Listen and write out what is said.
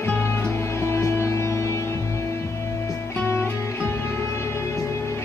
(no speech)